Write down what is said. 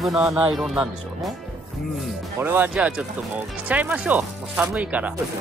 なナイロンなんでしょうね。うん。これはじゃあちょっともう着ちゃいましょう。もう寒いから。そうですね。